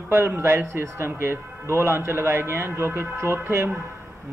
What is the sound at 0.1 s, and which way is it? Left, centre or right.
A man's voice, right.